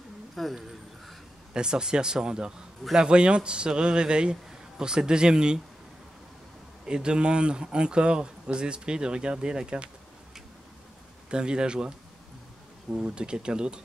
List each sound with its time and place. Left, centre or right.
0.4 s a sound: centre
1.5 s speech: centre
6.9 s speech: centre
11.2 s speech: centre
12.9 s speech: centre